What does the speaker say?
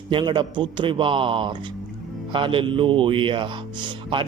ഞങ്ങളുടെ പുത്രിമാർ, ഹല്ലേലൂയ.